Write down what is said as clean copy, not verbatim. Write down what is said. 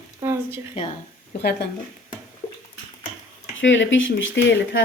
Azıcık. Ya yukarıdan tut. Şöyle pişmiş değerli.